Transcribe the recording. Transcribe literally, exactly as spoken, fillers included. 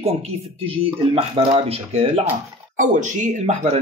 كيف بتجي المحبرة بشكل عام. أول شيء المحبرة.